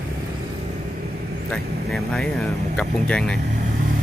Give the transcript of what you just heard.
Đây anh em thấy một cặp bông trang này.